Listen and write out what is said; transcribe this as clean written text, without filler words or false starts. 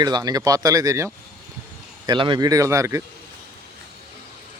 வீடு தான். நீங்கள் பார்த்தாலே தெரியும், எல்லாமே வீடுகள் தான் இருக்குது.